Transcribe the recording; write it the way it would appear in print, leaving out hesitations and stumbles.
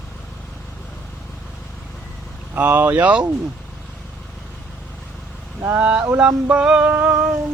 Oh, yo. Na ulambong.